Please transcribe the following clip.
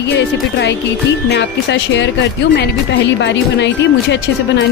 ये recipe try की थी, मैं आपके साथ शेयर करती हूँ। मैंने भी पहली बार ही बनाई थी, मुझे अच्छे से बनानी।